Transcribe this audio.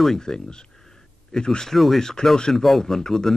Doing things. It was through his close involvement with the